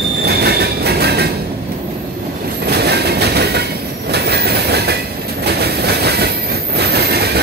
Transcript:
(no speech)